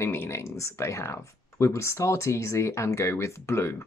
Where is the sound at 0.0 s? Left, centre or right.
Left.